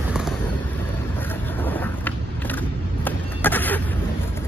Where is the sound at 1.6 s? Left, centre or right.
Centre.